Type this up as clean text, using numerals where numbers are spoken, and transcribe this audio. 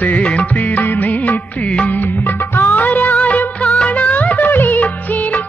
തേൻ തിരി നീട്ടി. ആരാരും കാണാതൊളിച്ചിരിക്കും.